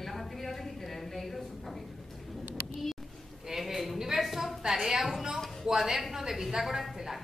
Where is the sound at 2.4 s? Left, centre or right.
Right.